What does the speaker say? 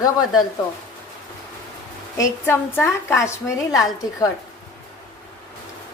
बदलतो. 1 चमचा काश्मीरी लाल तिखट.